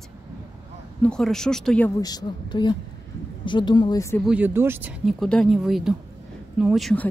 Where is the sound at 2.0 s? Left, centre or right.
Centre.